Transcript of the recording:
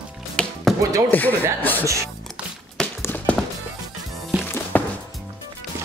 Well, don't split it that much.